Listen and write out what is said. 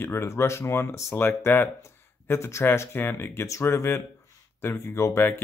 Get rid of the Russian one, select that, hit the trash can, it gets rid of it. Then we can go back.